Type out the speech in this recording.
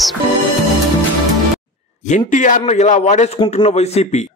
ఎన్టీఆర్ను ఇలా వాడేసుకుంటున్న వైసీపీ.